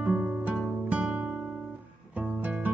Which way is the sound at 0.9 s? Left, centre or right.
Right.